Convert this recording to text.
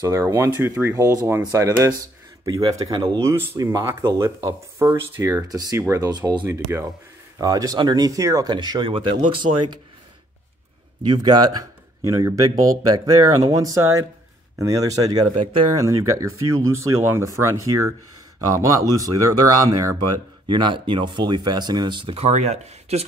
So there are 1, 2, 3 holes along the side of this, but you have to kind of loosely mock the lip up first here to see where those holes need to go. Just underneath here, I'll kind of show you what that looks like. You've got, you know, your big bolt back there on the one side, and the other side you got it back there, and then you've got your few loosely along the front here. Well, not loosely, they're on there, but you're not, you know, fully fastening this to the car yet. Just